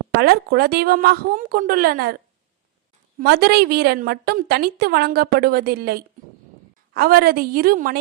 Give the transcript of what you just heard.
பலர் குலதெய்வமாகவும் கொண்டுள்ளனர். மதுரை வீரன் மட்டும் தனித்து வணங்கப்படுவதில்லை. அவரது இரு.